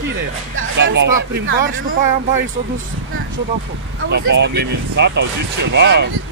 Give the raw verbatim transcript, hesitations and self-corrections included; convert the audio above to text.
Bine. Au Dar v-au- stat prin bar și după aia în baie s-au dus și-au dat foc. Dar v-au amenințat, au zis ceva?